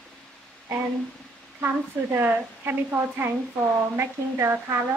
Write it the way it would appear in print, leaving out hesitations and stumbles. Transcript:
And come to the chemical tank for making the color.